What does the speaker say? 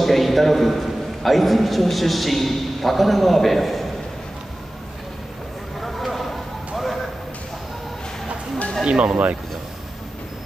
県板野郡藍住町出身、高田川部屋。今のマイクじゃ。